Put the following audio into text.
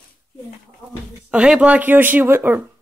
Yeah, oh, hey, Black Yoshi, or